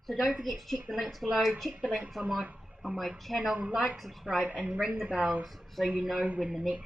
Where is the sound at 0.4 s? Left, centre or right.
Centre.